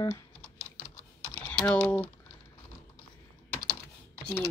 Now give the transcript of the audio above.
Hell Demon.